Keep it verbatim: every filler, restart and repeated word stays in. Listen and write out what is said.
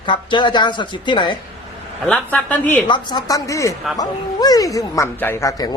ครับเจออาจารย์ศักดิ์สิทธิ์ที่ไหน รับทรัพย์ทันที รับทรัพย์ทันที ครับผม โอ้ยคือมั่นใจครับแข็ง